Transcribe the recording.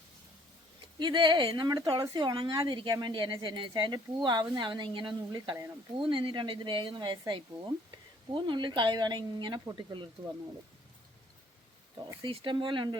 ഇത് നമ്മുടെ തുളസി ഉണങ്ങാതിരിക്കാൻ വേണ്ടി എന്നാ ചെയ്യുന്നത് വെച്ചാൽ അതിന്റെ പൂ ആവുന്ന ആവുന്ന ഇങ്ങനെ നുള്ളി കളയണം. പൂ നിന്നിട്ടുണ്ടെങ്കിൽ ഇത് വേഗം വയസ്സായി പോവും. പൂ നുള്ളി കളയുവാണെങ്കിൽ ഇങ്ങനെ പൊട്ടിക്കിളിർത്ത് വന്നോളും. തുളസി ഇഷ്ടം പോലെ ഉണ്ട്.